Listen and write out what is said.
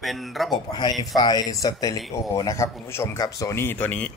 เป็นระบบไฮไฟสเตอริโอนะครับคุณผู้ชมครับโซนี่ตัวนี้